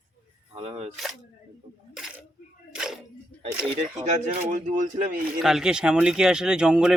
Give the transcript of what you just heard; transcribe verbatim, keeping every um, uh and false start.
ভালো হয়েছে। আর এইটার কি কাজ যেন বলতে বলছিলাম এই কালকে শ্যামলীকে আসলে জঙ্গলে।